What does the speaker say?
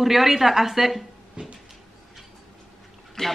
Ocurrió ahorita hacer la